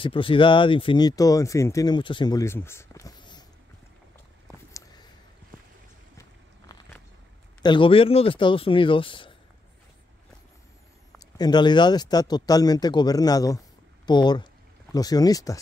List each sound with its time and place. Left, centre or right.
0.0 s speech: left
7.6 s speech: left
11.3 s speech: centre